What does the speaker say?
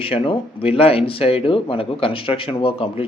Villa inside మనకు construction work complete.